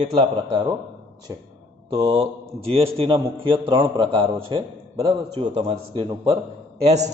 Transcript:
કેટલા પ્રકારો છે? તો જીએસટીના મુખ્ય ત્રણ પ્રકારો છે, બરાબર? જુઓ તમારી સ્ક્રીન ઉપર. એસ.